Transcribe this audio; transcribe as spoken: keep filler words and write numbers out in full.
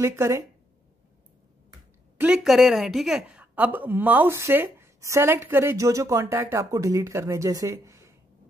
Click करें, click करे रहें, ठीक है। अब माउस से सेलेक्ट करें जो जो कॉन्टैक्ट आपको डिलीट करने हैं, जैसे।